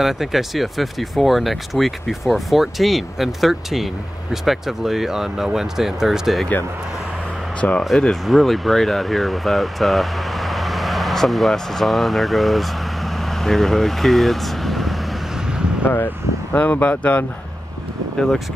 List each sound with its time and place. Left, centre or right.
0.0 s speech: centre
7.6 s speech: left
8.1 s speech: centre
15.8 s speech: left